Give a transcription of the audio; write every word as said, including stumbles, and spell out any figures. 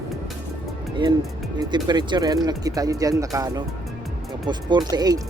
Ayan, yung temperature, ayan, nakita nyo dyan, naka ano, tapos forty-eight.